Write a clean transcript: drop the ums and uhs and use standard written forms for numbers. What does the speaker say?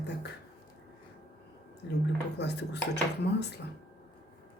Так люблю покласти кусочок масла.